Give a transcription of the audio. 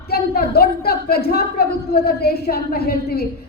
ಅತ್ಯಂತ ದೊಡ್ಡ ಪ್ರಜಾಪ್ರಭುತ್ವದ ದೇಶ ಅಂತ ಹೇಳ್ತೀವಿ.